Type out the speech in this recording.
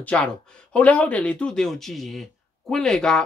ကြတော့ဟုတ်လဲဟုတ်တယ်လေ။သူ့အသင်းကိုကြည့်ရင်ကွင်းလယ်က